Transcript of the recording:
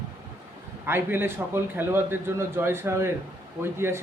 আইপিএলের সকল খেলোয়াড়দের জন্য জয় শাহের ঐতিহাসিক।